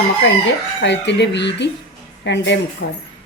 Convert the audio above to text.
നമുക്ക് അതിന്റെ കഴുത്തിന്റെ വീതി 2.75.